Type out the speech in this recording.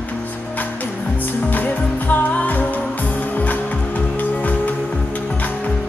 In Hudson River puddles.